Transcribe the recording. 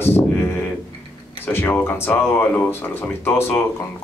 Se ha llegado cansado a los amistosos, con